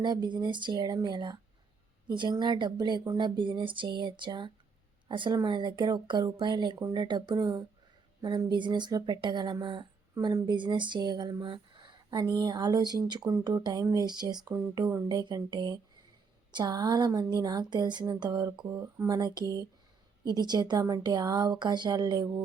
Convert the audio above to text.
Business చేయడం ఎలా? నిజంగా డబ్బు లేకుండా బిజినెస్ చేయవచ్చా? అసలు మన దగ్గర ఒక్క రూపాయి లేకుండా డబ్బును మనం బిజినెస్లో పెట్టగలమా? మనం బిజినెస్ చేయగలమా అని ఆలోచించుకుంటూ టైం వేస్ట్ చేసుకుంటూ ఉండే కంటే, చాలామంది నాకు తెలిసినంత వరకు మనకి ఇది చేద్దామంటే ఆ అవకాశాలు లేవు.